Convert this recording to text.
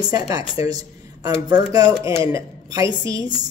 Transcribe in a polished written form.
Setbacks. There's Virgo and Pisces.